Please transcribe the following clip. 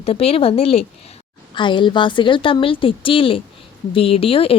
പേര് വന്നില്ലേ? അയൽവാസികൾ തമ്മിൽ തെറ്റിയില്ലേ? വീഡിയോ.